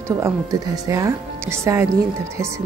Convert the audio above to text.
بتبقى مدتها ساعة. الساعة دي انت بتحس.